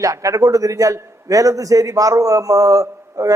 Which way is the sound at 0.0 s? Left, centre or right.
Right.